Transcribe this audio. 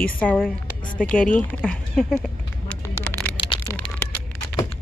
Sour spaghetti.